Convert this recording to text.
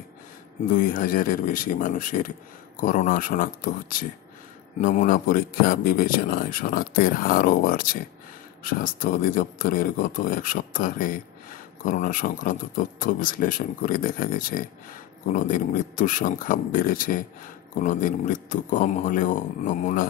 2000-এর বেশি মানুষের করোনা শনাক্ত হচ্ছে। নমুনা পরীক্ষা বিবেচনায় শনাক্তের হারও বাড়ছে। স্বাস্থ্য অধিদপ্তরের গত এক সপ্তাহে করোনা সংক্রান্ত তথ্য বিশ্লেষণ করে দেখা গেছে, কোনো দিন মৃত্যুর সংখ্যা বেড়েছে, কোনো দিন মৃত্যু কম হলেও নমুনা।